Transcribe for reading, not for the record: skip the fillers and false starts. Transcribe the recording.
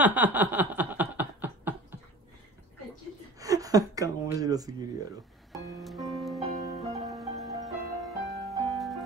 あかん、面白すぎるやろ。